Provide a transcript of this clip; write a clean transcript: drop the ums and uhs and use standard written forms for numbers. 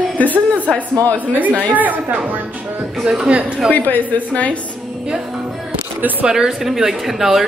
This isn't a size small. Isn't this nice? Try it with that orange shirt because I can't tell. Wait, but is this nice? Yeah. This sweater is going to be like $10.